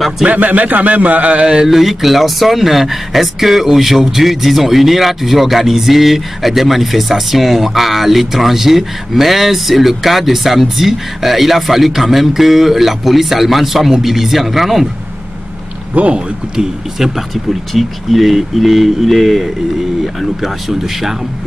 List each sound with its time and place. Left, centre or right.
0.3 s a man's voice: right
1.7 s speech: centre
16.0 s speech: right
16.5 s speech: centre